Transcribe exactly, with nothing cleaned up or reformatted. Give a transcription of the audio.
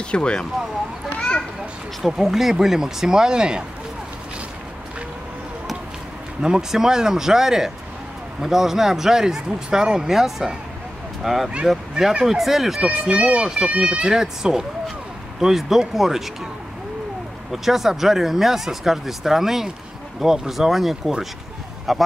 Встряхиваем, чтобы угли были максимальные. На максимальном жаре мы должны обжарить с двух сторон мясо для, для той цели, чтобы с него, чтобы не потерять сок. То есть до корочки. Вот сейчас обжариваем мясо с каждой стороны до образования корочки. А